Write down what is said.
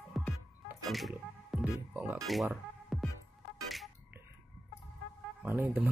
Tekan dulu. Ini kok nggak keluar? Mana ini teman?